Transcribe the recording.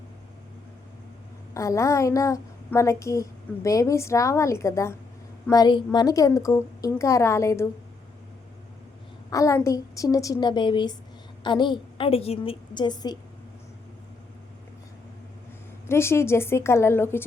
అలా అయినా మనకి బేబీస్ రావాలి కదా, మరి మనకెందుకు ఇంకా రాలేదు అలాంటి చిన్న చిన్న బేబీస్ అని అడిగింది జెస్సీ. రిషి జెస్సీ కళ్ళల్లోకి.